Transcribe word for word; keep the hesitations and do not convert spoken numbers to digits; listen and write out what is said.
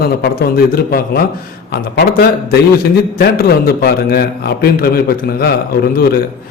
அந்த படத்தை வந்து எதிர்பார்க்கலாம். அந்த படத்தை தயவு செஞ்சு தேட்டரில் வந்து பாருங்க அப்படின்ற மாதிரி பார்த்தீங்கன்னாக்கா அவர் வந்து ஒரு.